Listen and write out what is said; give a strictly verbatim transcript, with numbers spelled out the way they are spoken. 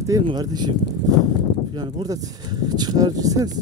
Değil mi kardeşim? Yani burada çıkarıcı sensin.